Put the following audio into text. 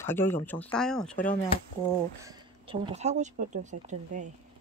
가격이 엄청 싸요. 저렴해갖고 저부터 사고 싶었던 세트인데.